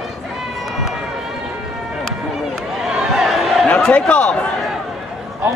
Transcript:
Now take off.